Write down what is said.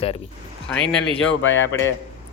ઉતારવી. Finally જો ભાઈ, આપણે.